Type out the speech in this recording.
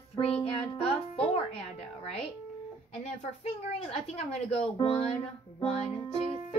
3 and a, 4 and a, right? And then for fingerings, I think I'm going to go 1, 1, 2,